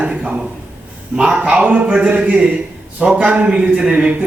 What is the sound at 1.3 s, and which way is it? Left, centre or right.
A man's voice, right.